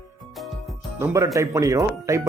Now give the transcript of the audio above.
நம்பரை டைப் பண்ணிக்கிறோம். டைப்.